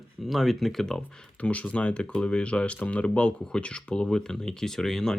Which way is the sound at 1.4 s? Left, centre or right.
Left.